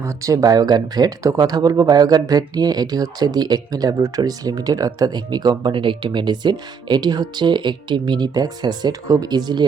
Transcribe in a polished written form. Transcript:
হচ্ছে বায়োগার্ড ভেট। তো কথা বলবো বায়োগার্ড ভেট নিয়ে। এটি হচ্ছে দি একমি ল্যাবরেটরিজ লিমিটেড, অর্থাৎ একমি কোম্পানির একটি মেডিসিন। এটি হচ্ছে একটি mini pack sachet, খুব ইজিলি।